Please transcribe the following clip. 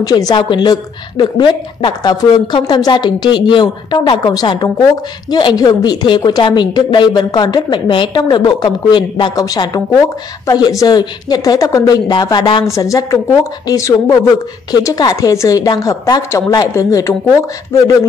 Chuyển giao quyền lực. Được biết, Đặng Tà Phương không tham gia chính trị nhiều trong Đảng Cộng sản Trung Quốc, nhưng ảnh hưởng vị thế của cha mình trước đây vẫn còn rất mạnh mẽ trong nội bộ cầm quyền Đảng Cộng sản Trung Quốc. Và hiện giờ, nhận thấy Tập Cận Bình đã và đang dẫn dắt Trung Quốc đi xuống bờ vực, khiến cho cả thế giới đang hợp tác chống lại với người Trung Quốc về đường.